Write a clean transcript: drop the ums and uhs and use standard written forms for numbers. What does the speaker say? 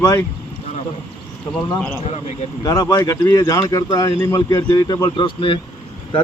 ભાઈ, તમારું નામ? કારાભાઈ ગઢવીએ જાણ કરતા animal care charitable ટ્રસ્ટને.